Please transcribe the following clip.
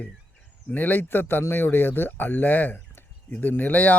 நிலைத்த தன்மையுடையது அல்ல. இது நிலையா.